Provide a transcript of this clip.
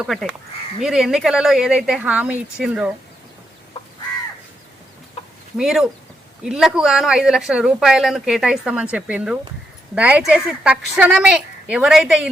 ఒకటే, మీరు ఎన్నికలలో ఏదైతే హామీ ఇచ్చిందో మీరు ఇళ్లకు గాను 5 లక్షల రూపాయలను కేటాయిస్తామని చెప్పిండ్రు. దయచేసి తక్షణమే ఎవరైతే